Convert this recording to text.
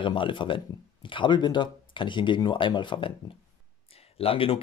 Male verwenden. Einen Kabelbinder kann ich hingegen nur einmal verwenden. Lang genug.